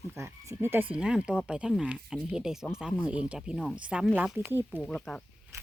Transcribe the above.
มันก็สิมีแต่สีงามต่อไปทางหน้าอันนี้เฮ็ดได้2-3 มื้อเองจ้ะพี่น้องสำหรับวิธีปลูกแล้วก็